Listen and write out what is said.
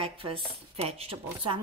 Breakfast vegetables. So I'm